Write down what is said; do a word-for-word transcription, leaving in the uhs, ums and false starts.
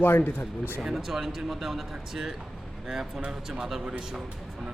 Warranty থাকবে ইনশাআল্লাহ। এখানে হচ্ছে ওয়ারেন্টির মধ্যে আমাদের থাকছে ফোনের হচ্ছে মাদারবোর্ড ইস্যু, ফোনের।